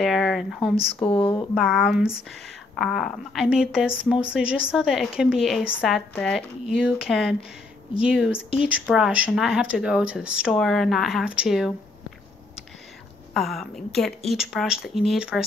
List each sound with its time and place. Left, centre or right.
0.0 s speech: centre
0.6 s speech: left
1.5 s speech: centre
13.3 s speech: centre